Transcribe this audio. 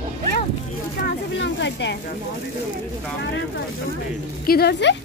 कहाँ से बिलोंग करते हैं? किधर से?